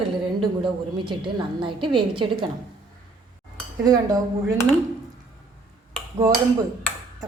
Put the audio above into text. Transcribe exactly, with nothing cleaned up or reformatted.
രണ്ടും കൂടെ ഒരുമിച്ചിട്ട് നന്നായിട്ട് വേവിച്ചെടുക്കണം. ഇത് കണ്ടോ, ഉഴുന്നും ഗോതമ്പ്.